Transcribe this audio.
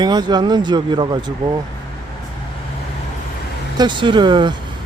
행하지 않는 지역이라 가지고 택시를